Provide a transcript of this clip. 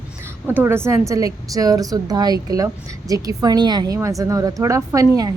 मग थोडंसं यांचं लेक्चरसुद्धा ऐकलं, जे की फनी आहे. माझा नवरा थोडा फनी आहे.